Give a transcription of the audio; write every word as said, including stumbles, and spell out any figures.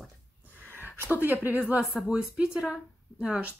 Что-то я привезла с собой из Питера,